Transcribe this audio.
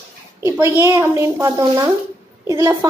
இப்போ ஏன் அப்படின்னு பார்த்தோம்னா இதில்.